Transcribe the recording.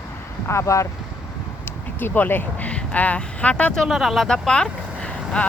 আবার কি বলে হাঁটা চলার আলাদা পার্ক।